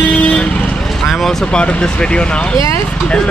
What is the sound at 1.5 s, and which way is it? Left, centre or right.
Speech, centre.